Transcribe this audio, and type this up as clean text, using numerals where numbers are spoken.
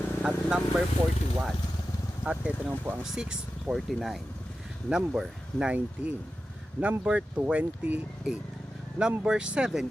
At number 41. At ito naman po ang 649. Number 19. Number 28. Number 7.